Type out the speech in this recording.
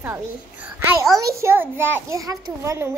Sorry. I only showed that you have to run away.